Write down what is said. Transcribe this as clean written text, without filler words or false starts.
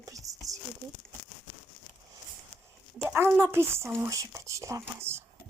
Pizzy. Idealna pizza musi być dla was.